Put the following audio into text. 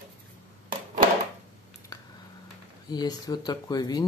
Есть вот такой.